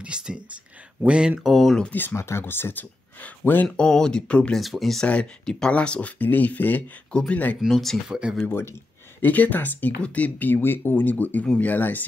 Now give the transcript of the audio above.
These things, when all of this matter go settle, when all the problems for inside the palace of Ile-Ife go be like nothing for everybody. E get as e go take be wey Ooni go even realize.